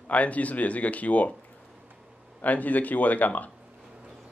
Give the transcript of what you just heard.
int 是不是也是一个 keyword？int 这 keyword 在干嘛？